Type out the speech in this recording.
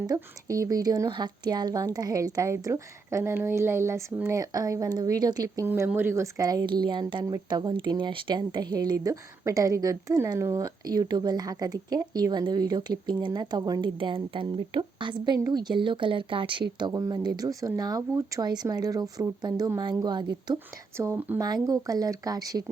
ಈ ವಿಡಿಯೋನು ಹಾಕ್ತೀಯಾ ಅಲ್ವಾ ಅಂತ ಹೇಳ್ತಾಯಿದ್ರು. ನಾನು ಇಲ್ಲ ಇಲ್ಲ, ಸುಮ್ಮನೆ ಈ ಒಂದು ವೀಡಿಯೋ ಕ್ಲಿಪ್ಪಿಂಗ್ ಮೆಮೊರಿಗೋಸ್ಕರ ಇರಲಿ ಅಂತ ಅಂದ್ಬಿಟ್ಟು ತೊಗೊತೀನಿ ಅಷ್ಟೇ ಅಂತ ಹೇಳಿದ್ದು. ಬಟ್ ಅವ್ರಿಗೆ ಗೊತ್ತು ನಾನು ಯೂಟ್ಯೂಬಲ್ಲಿ ಹಾಕೋದಕ್ಕೆ ಈ ಒಂದು ವೀಡಿಯೋ ಕ್ಲಿಪ್ಪಿಂಗನ್ನು ತೊಗೊಂಡಿದ್ದೆ ಅಂತ ಅಂದ್ಬಿಟ್ಟು. Husband yellow colour card sheet ತೊಗೊಂಡು ಬಂದಿದ್ದರು. ಸೊ ನಾವು ಚಾಯ್ಸ್ ಮಾಡಿರೋ ಫ್ರೂಟ್ ಬಂದು ಮ್ಯಾಂಗೋ ಆಗಿತ್ತು. So mango colour card sheet.